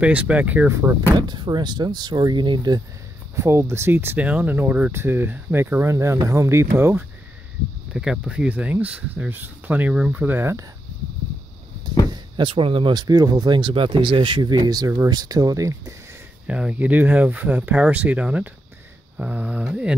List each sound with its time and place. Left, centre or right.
0.0 s speech: centre
0.7 s speech: right
1.1 s speech: right
3.3 s speech: right
7.9 s speech: centre; by 10.5 s right
12.1 s speech: right
16.4 s speech: centre